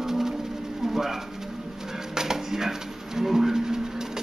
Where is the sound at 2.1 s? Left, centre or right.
Centre.